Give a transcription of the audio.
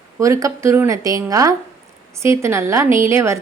1 cup துருவின தேங்காய் சேர்த்து நல்லா நெய்யிலே.